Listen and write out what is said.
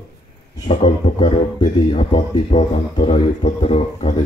Sokol prokar rog bedi, apod bipod, ontorai upodrob kade.